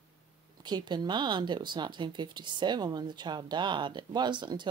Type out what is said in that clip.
Keep in mind, it was 1957 when the child died. It wasn't until